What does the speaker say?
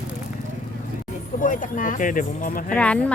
กระบวยจากน้ำ โอเค เดี๋ยวผมเอามาให้ ร้าน